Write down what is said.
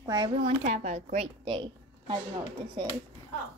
For everyone to have a great day. I don't know what this is. Oh.